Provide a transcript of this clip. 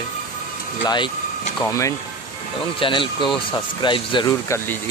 Like, comment एवं channel को subscribe ज़रूर कर लीजिए।